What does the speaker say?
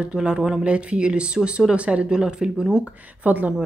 الدولار والعملات في السوق السوداء وسعر الدولار في البنوك فضلا.